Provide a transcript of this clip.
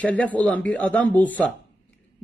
Mükellef olan bir adam bulsa.